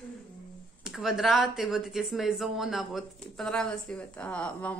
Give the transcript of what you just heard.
Квадраты вот эти с Мейзона, вот понравилось ли это вам?